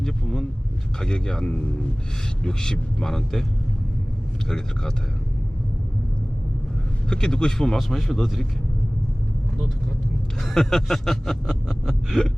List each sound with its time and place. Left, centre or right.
0.0 s vehicle: centre
0.9 s snicker: centre
4.4 s snicker: centre
7.1 s snicker: centre
7.8 s speech: centre
10.4 s snicker: centre